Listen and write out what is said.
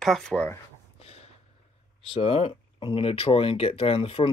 pathway. So I'm going to try and get down the front.